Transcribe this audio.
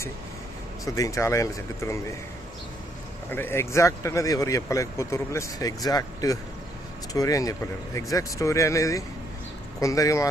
So దీనికి చాలా ఏళ్ళ చరిత్ర ఉంది. అంటే ఎగ్జాక్ట్ అనేది ఎవరు చెప్పలేకపోతారు, plus exact story అని చెప్పలేరు. ఎగ్జాక్ట్ స్టోరీ అనేది కొందరికి.